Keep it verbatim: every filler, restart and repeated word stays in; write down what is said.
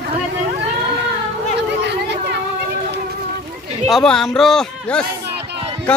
अब हाम्रो यस।